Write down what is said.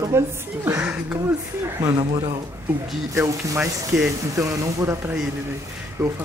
Como assim, mano? Como assim? Mano, na moral, o Gui é o que mais quer, então eu não vou dar pra ele, velho. Eu vou falar.